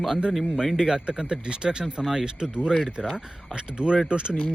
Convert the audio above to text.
ಅಂದರೆ ನಿಮ್ಮ ಮೈಂಡಿಗೆ ಆಗ್ತಕ್ಕಂಥ ಡಿಸ್ಟ್ರಾಕ್ಷನ್ಸನ್ನು ಎಷ್ಟು ದೂರ ಇಡ್ತೀರಾ, ಅಷ್ಟು ದೂರ ಇಟ್ಟಷ್ಟು ನಿಮ್ಮ.